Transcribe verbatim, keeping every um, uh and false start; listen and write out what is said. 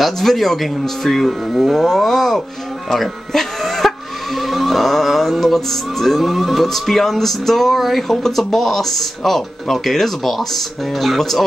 That's video games for you. Whoa! Okay. Uh, and what's, what's beyond this door? I hope it's a boss. Oh, okay, it is a boss. And what's... Oh,